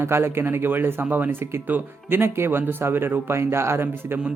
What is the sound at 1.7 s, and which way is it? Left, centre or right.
Speech, right.